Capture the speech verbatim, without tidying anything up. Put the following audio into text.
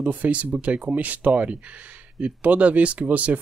Do Facebook aí como Story. E toda vez que você